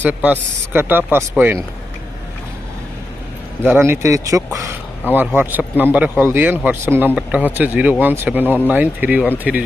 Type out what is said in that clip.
5 কাটা 5 পয়েন্ট। যারা নিতে ইচ্ছুক আমার হোয়াটসঅ্যাপ নাম্বারে কল দিয়েন। হোয়াটসঅ্যাপ নাম্বারটা হচ্ছে 017193130।